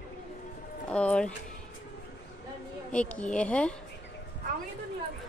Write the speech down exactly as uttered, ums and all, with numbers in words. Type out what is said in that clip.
और एक ये है।